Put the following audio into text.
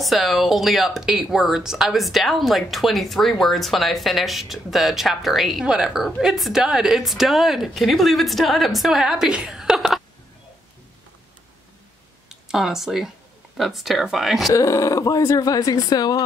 So only up 8 words. I was down like 23 words when I finished the chapter 8. Whatever. It's done. It's done. Can you believe it's done? I'm so happy. Honestly, that's terrifying. Ugh, why is revising so